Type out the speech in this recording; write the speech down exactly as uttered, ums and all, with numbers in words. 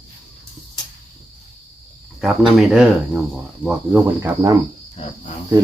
กลับน้ำไม่เด้อโยมบอกบอกโยมเพิ่นกลับน้ำ ครับเอา คือ